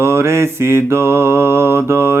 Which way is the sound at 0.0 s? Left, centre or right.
Right.